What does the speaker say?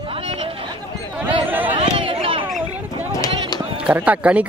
கரெக்டாக கனி.